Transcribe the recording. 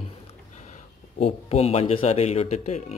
ഉപ്പും പഞ്ചസാരയിലും ഇട്ടിട്ട്.